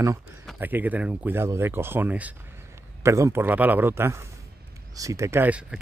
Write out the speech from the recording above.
Aquí hay que tener un cuidado de cojones. Perdón por la palabrota. Si te caes, aquí.